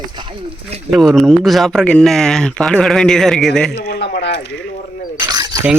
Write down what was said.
ஒரு நுங்கு சாப்பிட்றதுக்கு என்ன பாடுபட வேண்டியதாக இருக்குது.